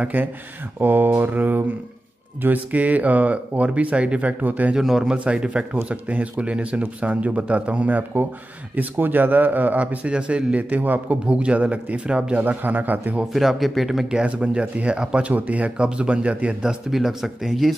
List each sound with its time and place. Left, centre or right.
0.0 s speech: right
4.7 s a man's voice: centre
5.1 s speech: right
8.7 s speech: right
11.2 s speech: right
12.4 s speech: right
13.3 s speech: centre
14.1 s speech: right
16.6 s speech: centre